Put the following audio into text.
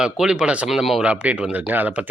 கூலிப்படை சம்மந்தமாக ஒரு அப்டேட் வந்திருக்குங்க. அதை பற்றி.